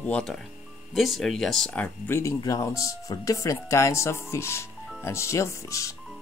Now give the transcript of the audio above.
Water. These areas are breeding grounds for different kinds of fish and shellfish.